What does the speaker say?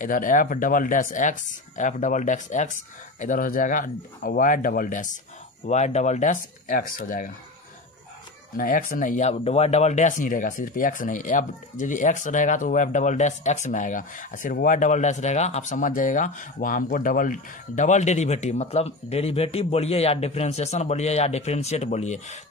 इधर f double dash x, f double dash x, इधर हो जाएगा y double dash, y double dash x हो जाएगा ना, एक्स नहीं, या Y double dash ही रहेगा, सिर्फ एक्स नहीं। एफ यदि एक्स रहेगा तो वो F double dash x में आएगा, और सिर्फ Y double dash रहेगा, आप समझ जाइएगा वहाँ हमको डबल डेरिवेटिव, मतलब डेरिवेटिव बोलिए या डिफ्रेंशिएशन बोलिए या डिफ्रेंशिएट बोलिए।